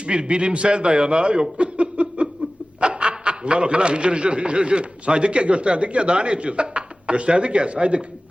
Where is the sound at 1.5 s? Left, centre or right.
Right.